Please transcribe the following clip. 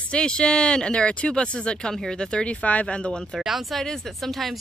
Station, and there are two buses that come here, the 35 and the 130. Downside is that sometimes